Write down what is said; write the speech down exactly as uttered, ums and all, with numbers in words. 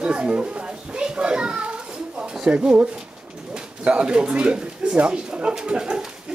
Sehr gut. Der alte Computer. Ja.